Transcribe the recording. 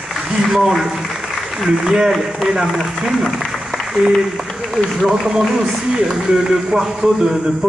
Vivement le miel et l'amertume. Et je veux recommander aussi le quarto de Paul.